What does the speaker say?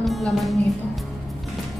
Anong laman nito?